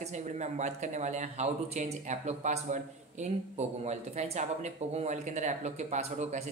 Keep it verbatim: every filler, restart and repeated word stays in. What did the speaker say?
इस वीडियो में हम बात करने वाले हैं how to change app lock password in Poco mobile. तो फ्रेंड्स, आप अपने पोको मोबाइल के अंदर ऐप लॉक के पासवर्ड को कैसे